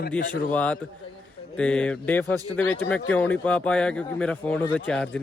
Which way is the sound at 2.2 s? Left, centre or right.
Centre.